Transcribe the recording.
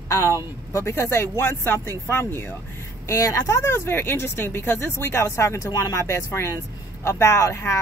But because they want something from you. And I thought that was very interesting because this week I was talking to one of my best friends about